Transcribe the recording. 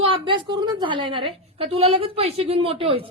अभ्यास करूनच झालाय ना रे, का तुला लगेच पैसे घेऊन मोठे व्हायचे?